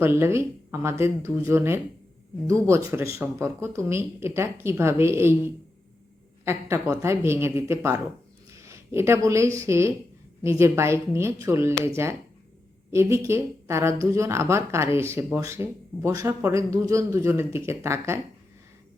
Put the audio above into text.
পল্লবী, আমাদের দুজনের 2 বছরের সম্পর্ক, তুমি এটা কিভাবে এই একটা কথায় ভেঙে দিতে পারো? এটা বলেই সে নিজের বাইক নিয়ে চলে যায়। এদিকে তারা দুজন আবার কারে এসে বসে। বসার পরে দুজন দুজনের দিকে তাকায়।